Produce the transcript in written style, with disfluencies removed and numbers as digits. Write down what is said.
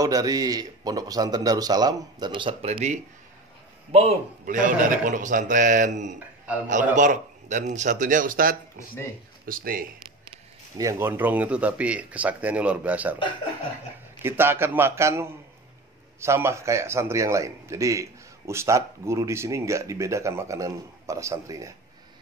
Dari Pondok Pesantren Darussalam dan Ustadz Predi. Beliau dari Pondok Pesantren Al Mubarak dan satunya Ustadz Husni. Husni. Ini yang gondrong itu tapi kesaktiannya luar biasa. Kita akan makan sama kayak santri yang lain. Jadi Ustadz, guru di sini nggak dibedakan makanan para santrinya.